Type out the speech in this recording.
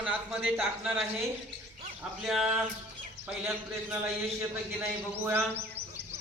आतमध्ये टाकणार आहे. आपल्या पहिल्याच प्रयत्नाला यश येतं की नाही बघूया.